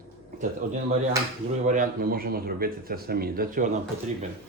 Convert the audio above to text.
Це один варіант. Другий варіант: ми можемо зробити це самі. Для цього нам потрібен